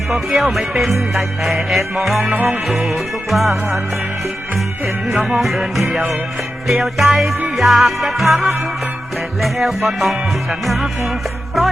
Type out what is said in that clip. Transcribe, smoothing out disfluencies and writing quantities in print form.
ก็เกี้ยวไม่เป็นได้แต่แอบมองน้องอยู่ทุกวัน เห็นน้องเดินเดี่ยวเปลี่ยวใจที่อยากจะทัก แต่แล้วก็ต้องชะงักเพราะ